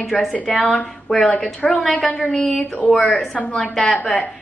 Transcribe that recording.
Dress it down, wear like a turtleneck underneath or something like that. But